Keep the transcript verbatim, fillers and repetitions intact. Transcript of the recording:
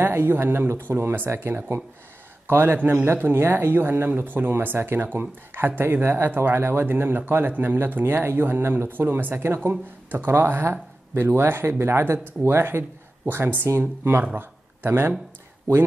أيها النمل ادخلوا مساكنكم. قالت نملة يا أيها النمل ادخلوا مساكنكم، حتى إذا أتوا على وادي النمل قالت نملة يا أيها النمل ادخلوا مساكنكم. تقرأها بالواحد بالعدد واحد وخمسين مرة، تمام؟ وإن.